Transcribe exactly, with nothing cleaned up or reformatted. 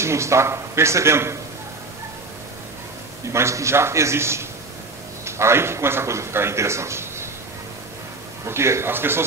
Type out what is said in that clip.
Não está percebendo, mas que já existe. Aí que começa a coisa a ficar interessante. Porque as pessoas